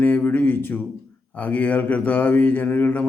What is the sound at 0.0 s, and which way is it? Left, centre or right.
Speech, left.